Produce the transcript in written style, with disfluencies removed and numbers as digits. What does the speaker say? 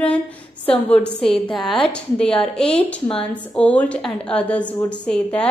Some would say that they are 8 months old and others would say that.